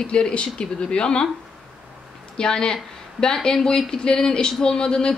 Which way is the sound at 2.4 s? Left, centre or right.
Centre.